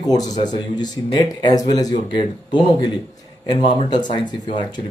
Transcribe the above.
Courses है sir, UGC NET as well as your GATE दोनों के लिए। Environmental science if you are actually